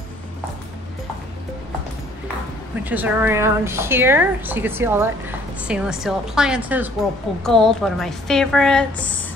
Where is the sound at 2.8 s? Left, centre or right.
Centre.